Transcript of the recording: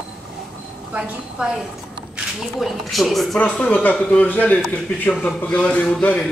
Погиб поэт, невольник чести. Простой вот так вот его взяли, кирпичом там по голове ударили.